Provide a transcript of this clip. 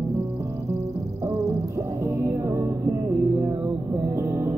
Okay, okay, okay.